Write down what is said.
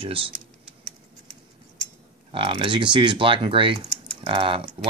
As you can see, these black and gray